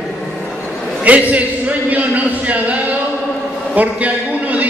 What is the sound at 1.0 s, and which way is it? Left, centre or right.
A man's voice, right.